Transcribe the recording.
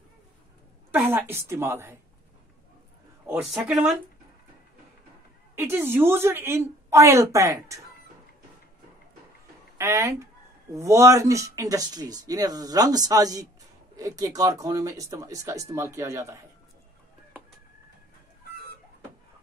पहला इस्तेमाल है। और second one, it is used in oil paint and varnish industries, यानी रंग साजी के कारखानों में इसका इस्तेमाल किया जाता है।